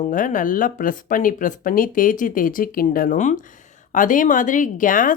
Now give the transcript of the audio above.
நல்லா ப்ரெஸ் பண்ணி ப்ரெஸ் பண்ணி தேய்ச்சி தேய்ச்சி கிண்டணும். அதே மாதிரி கேஸ்.